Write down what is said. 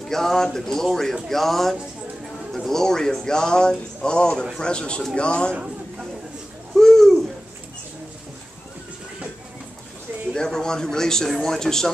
God, the glory of God, the glory of God. Oh, the presence of God. Woo! Did everyone who released it who wanted to? Some